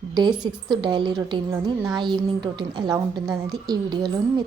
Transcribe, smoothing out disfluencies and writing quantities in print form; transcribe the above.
Day 6th daily రొటీన్లోని నా evening routine ఎలా ఉంటుంది అనేది ఈ వీడియోలోని.